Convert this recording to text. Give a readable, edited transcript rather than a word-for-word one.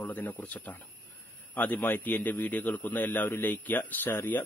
എന്നുള്ളതിനെ കുറിച്ചിട്ടാണ്. ആദ്യമായിട്ട് എന്റെ വീഡിയോ കേൾക്കുന്ന എല്ലാവരും ലൈക്ക് ചെയ്യുക, ഷെയർ ചെയ്യുക.